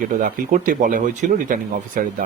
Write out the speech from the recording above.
দাখিল করতে বলা হয়েছিল রিটার্নিং অফিসারের দ্বারা।